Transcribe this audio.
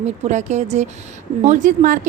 মিরপুর একে যে মসজিদ মার্কেট।